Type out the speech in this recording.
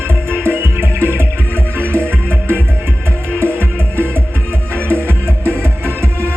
(no speech)